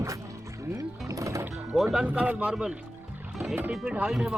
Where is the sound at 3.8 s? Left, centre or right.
Right.